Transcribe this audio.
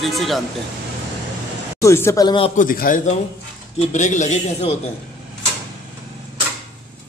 से जानते हैं। तो इससे पहले मैं आपको दिखा देता हूँ कि ब्रेक लगे कैसे होते हैं।